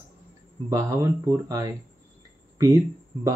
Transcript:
बहावलपुर आए। पीर।